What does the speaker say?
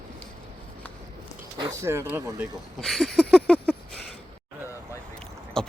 Fresh ഏട്ടനെ കൊണ്ടേക്കോ.